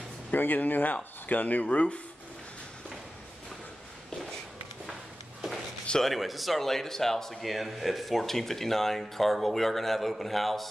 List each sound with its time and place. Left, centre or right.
0.3 s speech: left
6.0 s speech: centre
7.5 s speech: centre